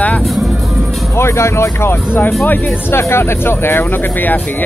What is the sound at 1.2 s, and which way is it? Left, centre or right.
Speech, left.